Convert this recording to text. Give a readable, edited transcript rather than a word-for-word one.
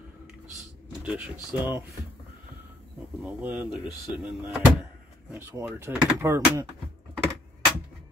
The dish itself. Open the lid, they're just sitting in there. Nice watertight compartment.